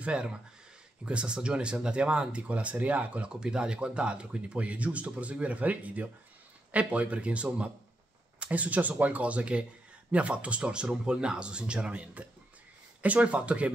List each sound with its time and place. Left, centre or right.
0.0 s speech: right